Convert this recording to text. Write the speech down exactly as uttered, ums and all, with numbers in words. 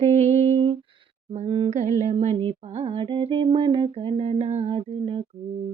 మంగళమని పాడరే మన గణనాథునకు.